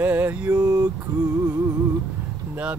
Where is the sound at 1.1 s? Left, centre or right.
Right.